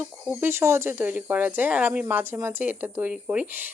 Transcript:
খুবই সহজে তৈরি করা যায়, আর আমি মাঝে মাঝে এটা তৈরি করি।